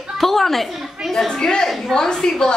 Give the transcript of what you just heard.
Pull on it. That's good. You want to see blood.